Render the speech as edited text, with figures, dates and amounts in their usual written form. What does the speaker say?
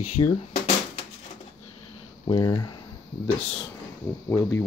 Here, where this will be.